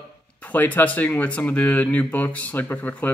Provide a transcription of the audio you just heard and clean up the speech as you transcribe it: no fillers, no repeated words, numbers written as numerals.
Playtesting with some of the new books, like Book of Eclipse.